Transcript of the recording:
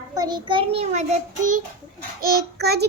પરિકરની મદદથી એક જ.